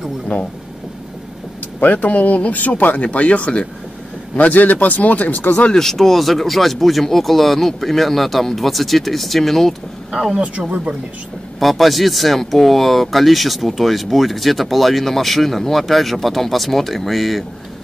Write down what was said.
Ну. Поэтому, ну все, парни, поехали. На деле посмотрим. Сказали, что загружать будем около, ну, примерно там 20-30 минут. А у нас что, выбор есть, что ли? По позициям, по количеству, то есть будет где-то половина машины. Ну, опять же, потом посмотрим и.